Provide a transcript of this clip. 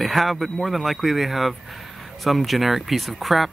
They have, but more than likely they have some generic piece of crap.